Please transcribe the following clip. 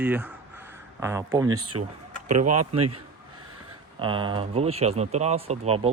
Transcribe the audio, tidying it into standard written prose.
Повністю приватний, величезна тераса, два балкони.